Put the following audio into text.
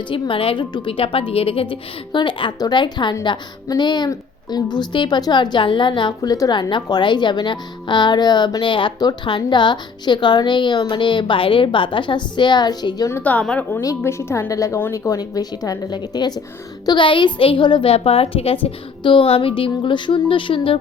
মানে একটু টুপি টাপা দিয়ে রেখেছি, কারণ এতটাই ঠান্ডা, মানে বুঝতেই পারছো। আর জানলা না খুলে তো রান্না করাই যাবে না। আর মানে এত ঠান্ডা, সে কারণেই মানে বাইরের বাতাস আসছে, আর সেই জন্য তো আমার অনেক বেশি ঠান্ডা লাগে, অনেক অনেক বেশি ঠান্ডা লাগে, ঠিক আছে। তো গাইস এই হলো ব্যাপার, ঠিক আছে। তো আমি ডিমগুলো সুন্দর সুন্দর।